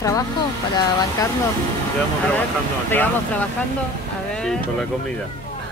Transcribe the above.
Trabajo para bancarnos. Sigamos trabajando acá. Sigamos trabajando, a ver. Sí, por la comida.